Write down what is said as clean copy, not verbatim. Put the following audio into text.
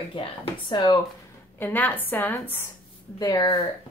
Again. So in that sense, they're